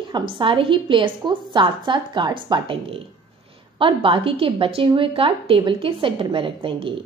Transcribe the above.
हम सारे ही प्लेयर्स को 7-7 कार्ड्स बांटेंगे और बाकी के बचे हुए कार्ड टेबल के सेंटर में रख देंगे।